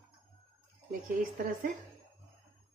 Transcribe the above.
देखिए इस तरह से।